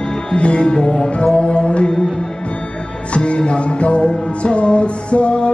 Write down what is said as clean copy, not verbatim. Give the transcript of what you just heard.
熱和愛，只能道出。